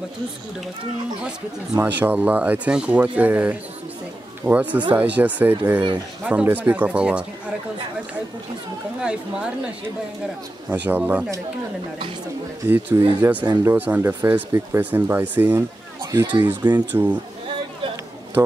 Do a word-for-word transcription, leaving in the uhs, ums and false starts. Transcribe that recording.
Batun school da batun hospital. MashaAllah. I think what uh, what Sister Aisha said uh, from the speak of our MashaAllah. He too, he just endorsed on the first speak person by saying he too is going to.